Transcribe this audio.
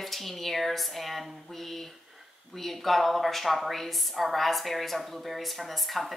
15 years, and we got all of our strawberries, our raspberries, our blueberries from this company.